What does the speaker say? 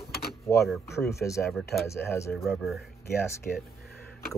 Waterproof as advertised. It has a rubber gasket.